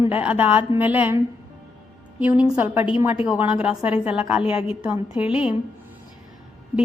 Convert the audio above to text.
ಅದಾದಮೇಲೆ ಈವ್ನಿಂಗ್ ಸ್ವಲ್ಪ ಡಿಮಾರ್ಟಿಗೆ ಹೋಗೋಣ, ಗ್ರಾಸರೀಸ್ ಎಲ್ಲ ಖಾಲಿಯಾಗಿತ್ತು ಅಂಥೇಳಿ.